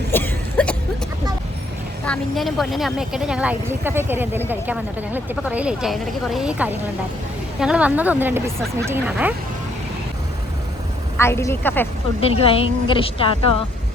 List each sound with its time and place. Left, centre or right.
0.1 s a sound: centre
2.0 s speech: centre
11.2 s a woman's voice: centre
12.2 s a woman's voice: centre